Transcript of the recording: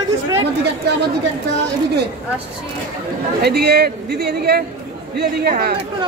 আমার দিকে একটা, আমার দিকে একটা, এদিকে আসছি। এদিকে দিদি, এদিকে দিদি, এদিকে। হ্যাঁ।